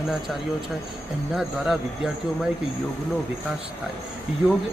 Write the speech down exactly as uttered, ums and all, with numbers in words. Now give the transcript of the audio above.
આચાર્યો છે, એમના દ્વારા વિદ્યાર્થીઓમાં એક યોગનો વિકાસ થાય. યોગ.